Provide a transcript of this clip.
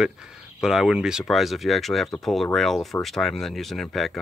But I wouldn't be surprised if you actually have to pull the rail the first time and then use an impact gun.